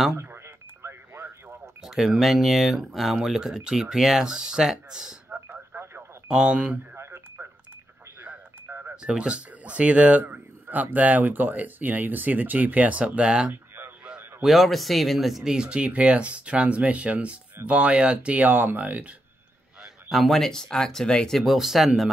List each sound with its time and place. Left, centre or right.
0.8 s radio: right
1.8 s speech: centre
5.3 s telephone: right
6.2 s speech: centre
7.0 s radio: right
8.2 s telephone dialing: right
8.9 s speech: centre
13.5 s radio: right
14.4 s speech: centre; by 19.1 s right
19.8 s speech: centre